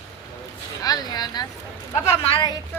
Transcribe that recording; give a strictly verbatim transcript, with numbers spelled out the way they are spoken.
બાપા, મારા એક.